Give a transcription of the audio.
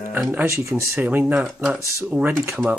And as you can see, I mean, that's already come up.